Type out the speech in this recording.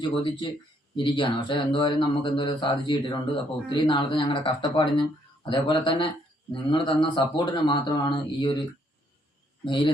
കൊതിച്ച് ഇരിക്കുകയാണ്. പക്ഷേ എന്തായാലും നമുക്ക് എന്തായാലും സാധിച്ചു കിട്ടിയിട്ടുണ്ട്. അപ്പോൾ ഒത്തിരി നാളത്തെ ഞങ്ങളുടെ കഷ്ടപ്പാടിനും അതേപോലെ തന്നെ നിങ്ങൾ തന്ന സപ്പോർട്ടിന് മാത്രമാണ് ഈ ഒരു മെയിൽ.